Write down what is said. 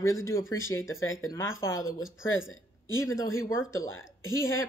I really do appreciate the fact that my father was present, even though he worked a lot. He had